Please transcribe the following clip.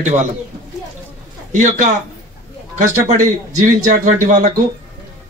వాళ్ళం. ఈ యొక్క కష్టపడి జీవించేటువంటి వాళ్లకు.